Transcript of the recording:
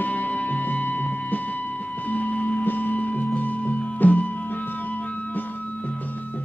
(no speech)